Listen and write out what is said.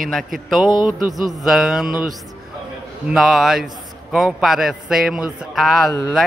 Que todos os anos nós comparecemos à